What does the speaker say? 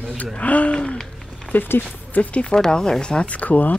$54. That's cool.